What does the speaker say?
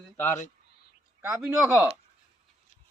તારે. કાપી નાખો.